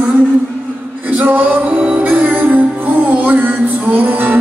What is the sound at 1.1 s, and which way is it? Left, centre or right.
Music, right.